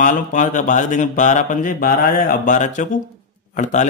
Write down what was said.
मान लो 5 का भाग देंगे 12 पंजे 12 आ जाएगा, अब 12 चौकू 48।